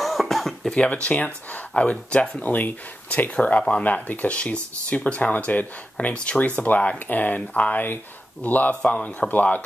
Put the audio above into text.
If you have a chance, I would definitely take her up on that because she's super talented. Her name's Teresa Black, and I love following her blog.